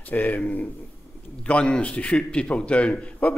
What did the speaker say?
guns to shoot people down. What